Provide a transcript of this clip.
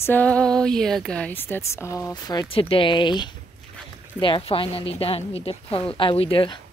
So yeah, guys, that's all for today. They're finally done with the.